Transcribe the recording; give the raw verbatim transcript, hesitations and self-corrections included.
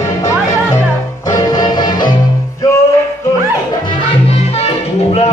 Ay, anda. Yo soy.